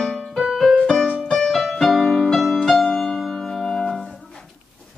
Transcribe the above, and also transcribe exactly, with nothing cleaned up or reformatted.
(no speech)